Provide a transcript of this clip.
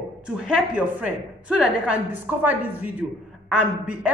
To help your friend so that they can discover this video and be.